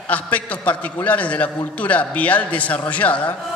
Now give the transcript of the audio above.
Aspectos particulares de la cultura vial desarrollada.